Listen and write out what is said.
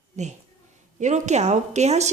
네, 이렇게 9개 하시고.